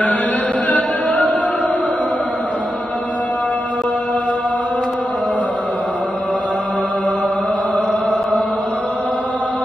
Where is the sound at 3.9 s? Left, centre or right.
Left.